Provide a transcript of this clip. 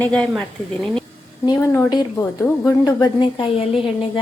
ಎಣ್ಣೆಗಾಯಿ ಮಾಡ್ತಿದ್ದೀನಿ. ನೀವು ನೋಡಿರ್ಬೋದು, ಗುಂಡು ಬದನೆಕಾಯಿಯಲ್ಲಿ ಎಣ್ಣೆಗಾಯಿ.